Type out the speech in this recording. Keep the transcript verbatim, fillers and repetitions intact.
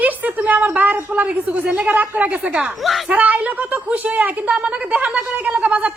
ইস, তুমি আমার বাইরে পোলারে কিছু কইছে নাকি রাগ করে গেছে গা। সারা আইলো কত খুশি হইয়া, কিন্তু আমার নাকি দেখা না করে গেল গা বাজার।